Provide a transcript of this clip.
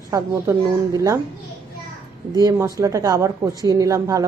স্বাদ মতো নুন দিলাম, দিয়ে মশলাটাকে আবার কষিয়ে নিলাম ভালো।